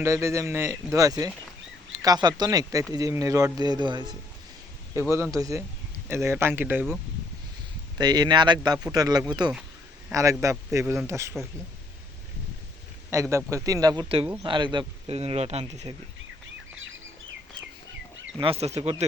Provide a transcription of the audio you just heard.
যেমনি দেওয়া হয়েছে, কাঁচার তো অনেক, তাই যে এমনি রড দিয়ে দেওয়া হয়েছে, এ পর্যন্ত হয়েছে। এ জায়গায় টাঙ্কিটা হইব, তাই এনে আর এক ধাপ উঠার লাগবো তো, আর এক ধাপ এই পর্যন্ত আসবো আর কি। এক ধাপ করে তিন ধাপ উঠতে হইব, আর এক ধাপ রড আনতেছে আর কি, আস্তে আস্তে করতে।